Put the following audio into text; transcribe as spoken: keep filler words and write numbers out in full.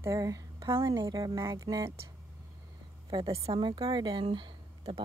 Their pollinator magnet for the summer garden. The